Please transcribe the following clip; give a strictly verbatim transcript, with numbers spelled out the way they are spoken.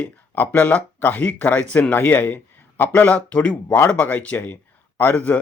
आपल्याला काही करायचं नाही आहे, आपल्याला थोडी वाट बघायची आहे. अर्ज.